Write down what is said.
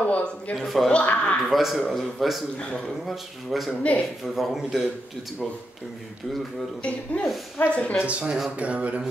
Wars. Und jetzt ist Ja, vor allem, du weißt ja, also weißt du noch irgendwas? Du weißt ja noch Nee. nicht, warum der jetzt überhaupt irgendwie böse wird und so. Nee, weiß ich nicht. Das fand ich auch geil bei der.